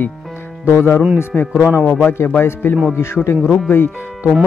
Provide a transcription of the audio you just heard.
2019 में कोरोना वबा के बायस फिल्मों की शूटिंग रुक गई तो।